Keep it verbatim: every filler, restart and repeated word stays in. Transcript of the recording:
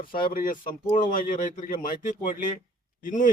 ಸಾಹೇಬರಿಗೆ ಸಂಪೂರ್ಣವಾಗಿ ರೈತರಿಗೆ ಮಾಹಿತಿ ಕೊಡಲಿ. ಇನ್ನೂ.